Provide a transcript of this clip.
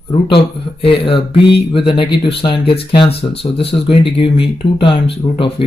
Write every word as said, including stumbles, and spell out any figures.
Root of a, uh, b with a negative sign gets cancelled. So this is going to give me two times root of a.